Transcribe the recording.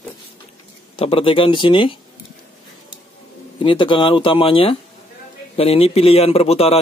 Kita perhatikan di sini. Ini tegangan utamanya dan ini pilihan perputaran.